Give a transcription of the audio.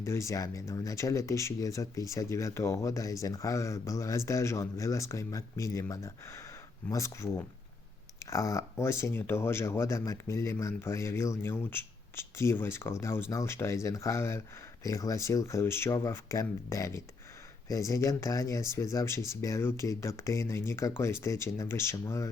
Друзьями. Но в начале 1959 года Эйзенхауэр был раздражен вылазкой Макмиллана в Москву. А осенью того же года Макмиллан проявил неучтивость, когда узнал, что Эйзенхауэр пригласил Хрущева в Кэмп-Дэвид. Президент, ранее связавший себе руки доктриной никакой встречи на высшем уровне,